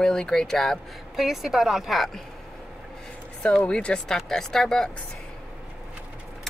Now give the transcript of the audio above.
Really great job. Put your seatbelt on, Pop. So we just stopped at Starbucks.